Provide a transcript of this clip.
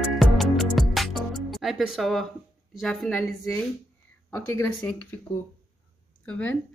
Aí, pessoal, ó, já finalizei. Ó que gracinha que ficou. Tá vendo?